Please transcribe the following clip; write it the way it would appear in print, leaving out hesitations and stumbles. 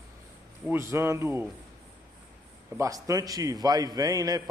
Usando bastante vai e vem, né?